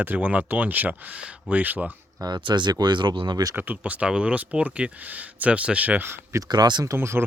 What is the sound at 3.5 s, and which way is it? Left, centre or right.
Speech, right.